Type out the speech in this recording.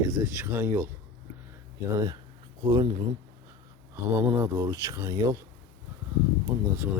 Merkeze çıkan yol. Yani Koyunlu'nun hamamına doğru çıkan yol. Ondan sonra.